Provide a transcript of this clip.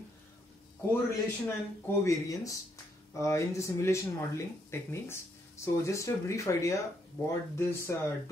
Correlation and covariance in the simulation modeling techniques. So just a brief idea what this